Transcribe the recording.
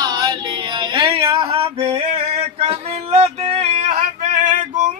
यहाँ बेकमिल्लत है बेगुम।